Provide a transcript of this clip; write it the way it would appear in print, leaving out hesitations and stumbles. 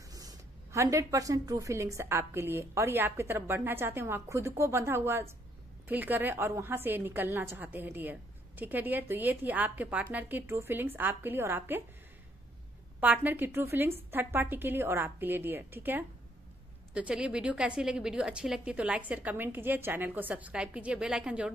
100% true feelings आपके लिए और ये आपकी तरफ बढ़ना चाहते हैं, वहां खुद को बंधा हुआ फील कर रहे हैं और वहां से ये निकलना चाहते हैं डियर। ठीक है डियर, तो ये थी आपके पार्टनर की ट्रू फीलिंग्स आपके लिए और आपके पार्टनर की true feelings third party के लिए और आपके लिए डियर। ठीक है, तो चलिए वीडियो कैसी लगी, वीडियो अच्छी लगती है तो like share comment कीजिए, चैनल को सब्सक्राइब कीजिए, बेल आइकन जरूर।